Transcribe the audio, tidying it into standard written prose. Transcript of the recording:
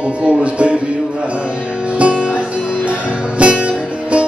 Before his baby arrives.